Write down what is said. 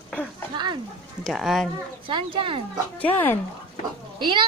Saan? Diyan. Saan dyan? Diyan. Ina.